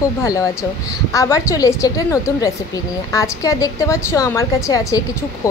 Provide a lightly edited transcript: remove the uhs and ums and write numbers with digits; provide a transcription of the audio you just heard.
খুব ভালো আছো। আবার চলে এসেছি একটা নতুন রেসিপি নিয়ে। আজকে আর দেখতে পাচ্ছ আমার কাছে আছে কিছু।